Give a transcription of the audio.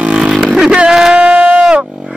Yeah!